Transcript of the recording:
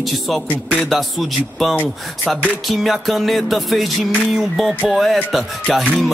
Só com um pedaço de pão. Saber que minha caneta fez de mim um bom poeta, que a rima.